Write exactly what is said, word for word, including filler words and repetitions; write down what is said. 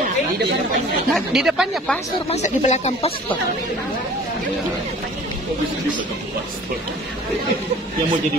Di depannya pastor, masa di belakang pastor? Yang mau jadi.